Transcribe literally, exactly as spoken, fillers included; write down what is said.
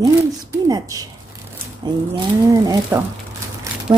Ayan, spinach. Ayan, eto.